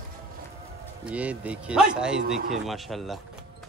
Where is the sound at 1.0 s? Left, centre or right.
Centre.